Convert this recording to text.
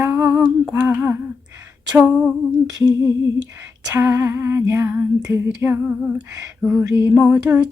영광 존귀 찬양 드려 우리 모두.